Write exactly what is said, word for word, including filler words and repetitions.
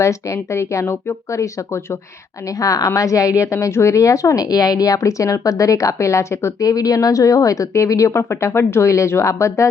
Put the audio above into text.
Stand તરીકે આનો ઉપયોગ કરી શકો છો. અને હા, આમાં જે આઈડિયા તમે જોઈ રહ્યા છો ને, એ આઈડિયા આપણી ચેનલ પર દરેક આપેલા છે, તો તે વિડીયો ન જોયો હોય તો તે વિડીયો પણ ફટાફટ જોઈ લેજો. આ બધા.